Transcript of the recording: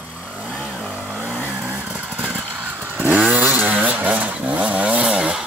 (no speech)